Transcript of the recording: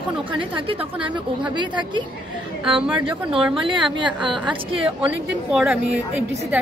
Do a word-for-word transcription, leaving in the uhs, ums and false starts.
যখন ওখানে থাকি তখন আমি ওভাবেই থাকি। আমার যখন নর্মালি আমি আজকে অনেকদিন পর আমি এফডিসিতে।